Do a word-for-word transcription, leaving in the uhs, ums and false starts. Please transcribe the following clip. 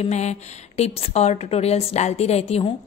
मैं टिप्स और ट्यूटोरियल्स डालती रहती हूँ।